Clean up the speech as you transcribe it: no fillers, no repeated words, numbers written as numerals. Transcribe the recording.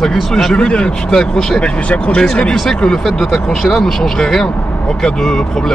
Ça glissouille, j'ai vu que tu t'es accroché. Bah, je me suis accroché. Mais est-ce que tu sais que le fait de t'accrocher là ne changerait rien en cas de problème?